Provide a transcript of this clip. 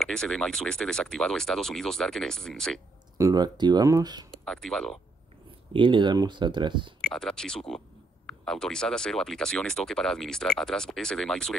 SD Mike Sureste desactivado Estados Unidos Darkness C. Lo activamos. Activado. Y le damos atrás. Atrás Shizuku. Autorizada 0 aplicaciones toque para administrar. Atrás SD Mike.